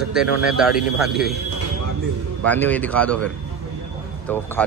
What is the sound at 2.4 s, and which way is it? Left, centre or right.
Speech, centre.